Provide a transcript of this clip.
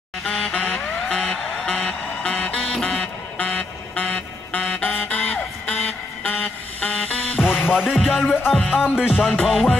Good body girl, we have ambition. Come.